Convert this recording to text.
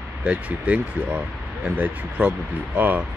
that you think you are and that you probably are.